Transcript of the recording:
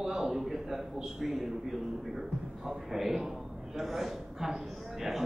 L, you'll get that full screen and it'll be a little bigger. Okay. Is that right? Yeah.